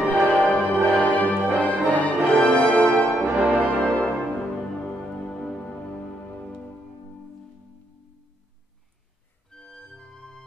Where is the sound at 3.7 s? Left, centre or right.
Left.